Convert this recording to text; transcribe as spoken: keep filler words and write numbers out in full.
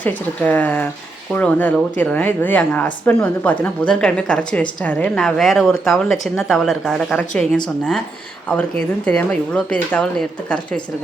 வச்சுருக்க கூழை வந்து அதில் ஊற்றிடுறேன். இது வந்து எங்கள் ஹஸ்பண்ட் வந்து பார்த்தீங்கன்னா புதன்கிழமை கரைச்சி வச்சிட்டாரு. நான் வேறு ஒரு தவலில், சின்ன தவலை இருக்குது, அதில் கரைச்சி வைங்கன்னு சொன்னேன். அவருக்கு எதுவும் தெரியாமல் இவ்வளோ பெரிய தவலில் எடுத்து கரைச்சி வச்சுருக்காரு.